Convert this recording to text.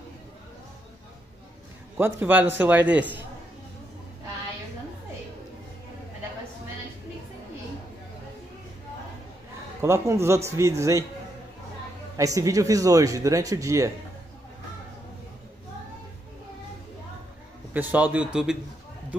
Quanto que vale um celular desse? Ah, eu já não sei. Mas dá pra assistir minha Netflix aqui, hein? Coloca um dos outros vídeos aí. Esse vídeo eu fiz hoje, durante o dia. O pessoal do YouTube.